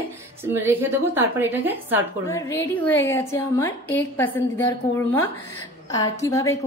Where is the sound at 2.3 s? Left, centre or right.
Centre.